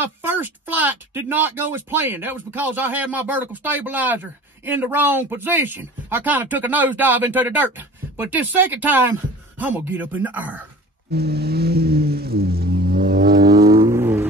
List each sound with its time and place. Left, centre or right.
0.0 s speech: centre
11.1 s vehicle: right
13.5 s vehicle: centre